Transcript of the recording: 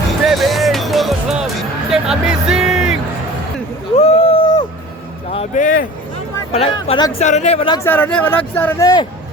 PBA Polo Club. Team amazing! Woo! Grabe! Panagsara ni, panagsara ni, panagsara ni!